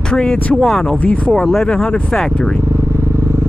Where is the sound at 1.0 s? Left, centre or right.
Left.